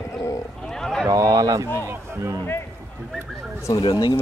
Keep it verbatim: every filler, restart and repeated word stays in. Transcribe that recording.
Bra, Erlend. Mm. Sånn running.